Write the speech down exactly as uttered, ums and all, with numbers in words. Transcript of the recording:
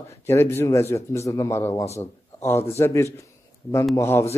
Gərək bizim vəziyyətimizlə də maraqlansın. Adicə bir mən mühafizə.